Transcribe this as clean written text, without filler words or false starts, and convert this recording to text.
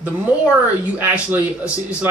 The more you actually, it's